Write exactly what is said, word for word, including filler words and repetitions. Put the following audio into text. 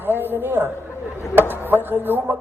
ท้นะเนี่ย ไม่เคยรู้มา